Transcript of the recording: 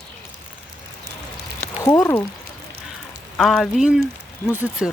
Хору, а він музицирував.